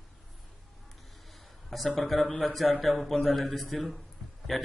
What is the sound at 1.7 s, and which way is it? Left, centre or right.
A man's voice, centre.